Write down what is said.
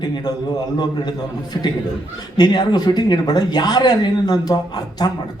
ಇಡೋದು, ಅಲ್ಲೊಬ್ರು ಹಿಡಿದವ್ರನ್ನ ಫಿಟ್ಟಿಂಗ್ ಇಡೋದು. ನೀನು ಯಾರಿಗೂ ಫಿಟ್ಟಿಂಗ್ ಇಡಬೇಡ, ಯಾರ್ಯಾರು ಏನೇನಂತ ಅರ್ಥ ಮಾಡ್ಕೊ.